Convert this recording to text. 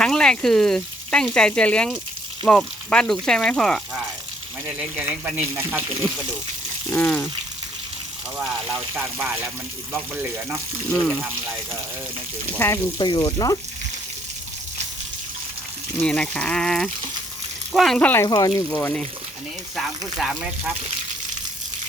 ครั้งแรกคือตั้งใจจะเลี้ยงบ่อปลาดุกใช่ไหมพ่อ ใช่ ไม่ได้เลี้ยงจะเลี้ยงปลานิลนะครับ จะเลี้ยงปลาดุก เพราะว่าเราสร้างบ้านแล้วมันอิฐบล็อกมันเหลือเนาะเราจะทำอะไรก็นึกถึงบ่อ ใช้เป็นประโยชน์เนาะนี่นะคะ กว้างเท่าไหร่พ่อนี่บ่อนี่ อันนี้3 คูณ 3 เมตรครับ